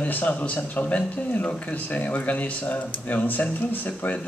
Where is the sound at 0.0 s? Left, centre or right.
Left.